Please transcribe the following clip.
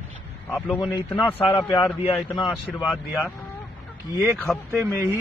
आप लोगों ने इतना सारा प्यार दिया, इतना आशीर्वाद दिया कि एक हफ्ते में ही।